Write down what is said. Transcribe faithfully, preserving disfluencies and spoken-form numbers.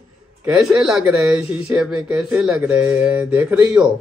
कैसे लग रहे हैं शीशे में, कैसे लग रहे हैं, देख रही हो?